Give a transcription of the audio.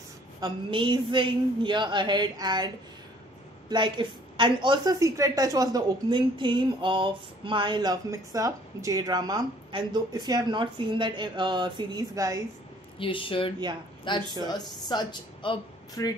Amazing year ahead. And like if and also Secret Touch was the opening theme of My Love Mix Up J drama. And though if you have not seen that series, guys, you should. Yeah, that's such a pretty.